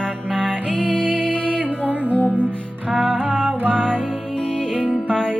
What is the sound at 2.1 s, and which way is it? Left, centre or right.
Music, left.